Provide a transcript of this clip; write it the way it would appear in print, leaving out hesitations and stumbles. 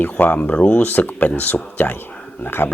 ความรู้สึกเป็นสุขใจนะครับ